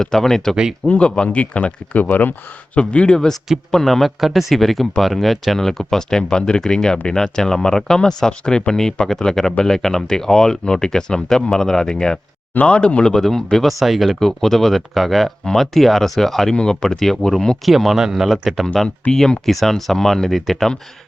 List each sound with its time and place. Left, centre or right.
0.0 s speech: centre
0.9 s speech: left
2.7 s speech: left
3.7 s speech: centre
12.5 s speech: left
13.1 s speech: centre
13.7 s speech: centre
14.2 s speech: centre
17.7 s speech: centre
18.6 s speech: centre